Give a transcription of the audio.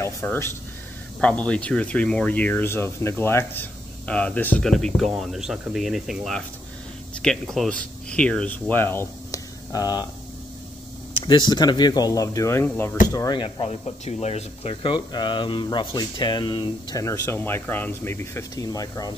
First. Probably 2 or 3 more years of neglect. This is going to be gone. There's not going to be anything left. It's getting close here as well. This is the kind of vehicle I love doing, love restoring. I'd probably put 2 layers of clear coat, roughly 10 or so microns, maybe 15 microns.